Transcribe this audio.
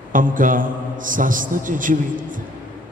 आमकां सासणाचें जिवीत.